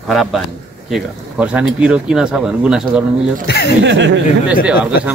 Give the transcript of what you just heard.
खराब बानी के गर्नु? खोर्सानी पिरो किन छ भनेर गुनासो गर्नु मिल्यो त? त्यस्तै हर्क।